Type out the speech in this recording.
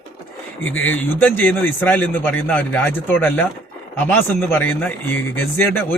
യുദ്ധം ചെയ്യുന്നത് ഇസ്രായേൽ എന്ന് പറയുന്ന ഒരു രാജ്യത്തോടല്ല, ഹമാസ് എന്ന് പറയുന്ന ഈ ഗസയുടെ.